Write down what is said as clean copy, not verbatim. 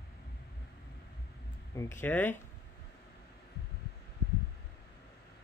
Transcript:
Okay.